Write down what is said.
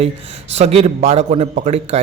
સગીર બાળકોને પકડી.